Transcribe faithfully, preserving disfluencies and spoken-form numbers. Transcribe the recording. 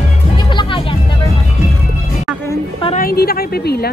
Hindi pala kaya. Never mind. Akin, para hindi na kayo pipila.